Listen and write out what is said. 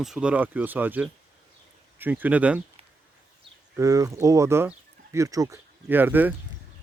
Suları akıyor sadece. Çünkü neden? Ovada birçok yerde.